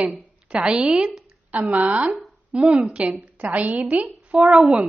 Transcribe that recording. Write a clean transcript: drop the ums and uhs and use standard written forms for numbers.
تعيد a man، ممكن تعيدي for a woman.